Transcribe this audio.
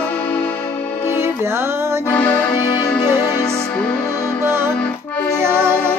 Gyvenimo vingiai skuba, ne.